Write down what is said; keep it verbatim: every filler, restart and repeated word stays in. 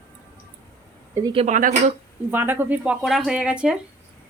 এদিকে বাঁধাকপি বাঁধাকপির পকোড়া হয়ে গেছে।